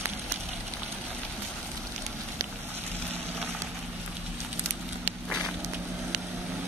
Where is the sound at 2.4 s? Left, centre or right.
Right.